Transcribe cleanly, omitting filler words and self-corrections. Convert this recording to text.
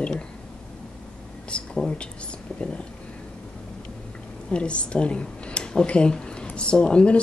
It's gorgeous. Look at that. That is stunning. Okay, so I'm going to